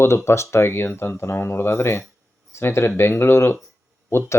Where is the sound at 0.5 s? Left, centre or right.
Left.